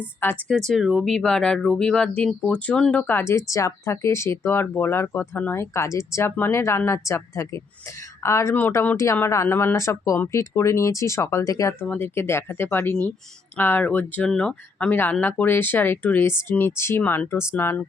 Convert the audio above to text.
আজকে হচ্ছে রবিবার, আর রবিবার দিন প্রচণ্ড কাজের চাপ থাকে, সে তো আর বলার কথা নয়। কাজের চাপ মানে রান্নার চাপ থাকে। আর মোটামুটি আমার রান্নাবান্না সব কমপ্লিট করে নিয়েছি, সকাল থেকে আর তোমাদেরকে দেখাতে পারিনি। আর ওর জন্য আমি রান্না করে এসে আর একটু রেস্ট নিচ্ছি, মান্টো স্নান।